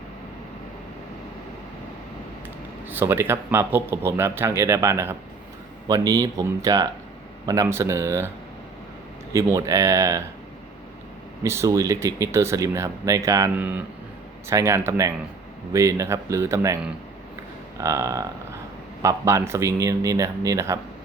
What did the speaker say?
สวัสดีครับมาพบกับผมนะครับช่างเอสบ้านนะครับ วันนี้ผมจะ มานำเสนอ รีโมทแอร์ มิตซูอิเล็กทริกมิเตอร์สลิมนะครับ ในการ ใช้งานตำแหน่งเวนนะครับ หรือตำแหน่ง ปรับบานสวิงนี่นะครับ